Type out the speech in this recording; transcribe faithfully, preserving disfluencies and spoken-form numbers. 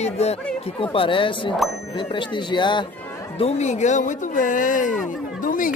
Que comparece, vem prestigiar. Domingão, muito bem. Domingão.